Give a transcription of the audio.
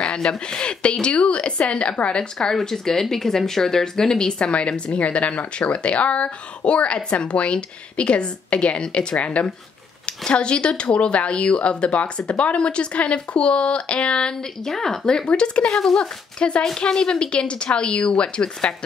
Random. They do send a product card, which is good because I'm sure there's going to be some items in here that I'm not sure what they are, or at some point, because again, it's random. Tells you the total value of the box at the bottom, which is kind of cool. And yeah, we're just gonna have a look because I can't even begin to tell you what to expect.